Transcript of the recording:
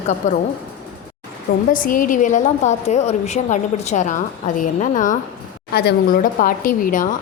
அதுக்கப்புறம் ரொம்ப சிஐடி வேலைலாம் பார்த்து ஒரு விஷயம் கண்டுபிடிச்சாராம். அது என்னன்னா, அது அவங்களோட பாட்டி வீடாம்.